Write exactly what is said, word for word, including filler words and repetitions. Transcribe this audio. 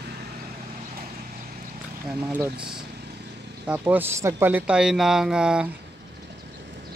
Ayan mga lods. Tapos nagpalit tayo ng uh,